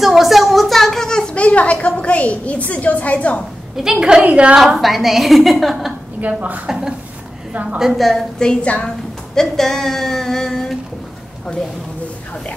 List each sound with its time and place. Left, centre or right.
0.0 s a sound: centre; by 3.4 s left
3.7 s a woman's voice: centre
4.2 s a woman's voice: right
4.6 s a woman's voice: centre
6.2 s a woman's voice: right
7.8 s a woman's voice: centre
8.4 s a woman's voice: centre